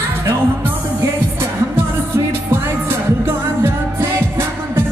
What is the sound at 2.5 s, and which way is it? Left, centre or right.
Music, right.